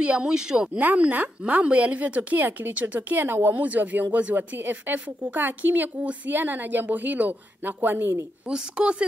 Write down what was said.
Ya mwisho namna mambo yalivyotokea, kilichotokea na uamuzi wa viongozi wa TFF kukaa kimya kuhusiana na jambo hilo na kwa nini. Usikose.